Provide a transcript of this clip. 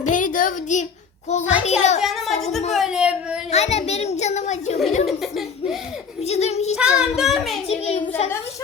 Beni döv diyeyim. Kollarıyla Sanki canım acıdı böyle böyle. Aynen, benim canım acıyor biliyor musun? Bir şey söyleyeyim mi? Hiç Tamam, canım acımıyor. dövmeyin Çünkü birbirinize. yumuşak. Dövüş.